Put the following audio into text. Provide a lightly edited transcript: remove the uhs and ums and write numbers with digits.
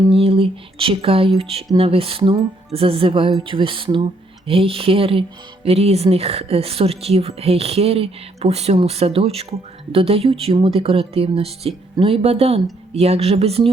Чекають на весну, зазивають весну. Гейхери різних сортів гейхери по всьому садочку додають йому декоративності. Ну і бадан, як же без нього?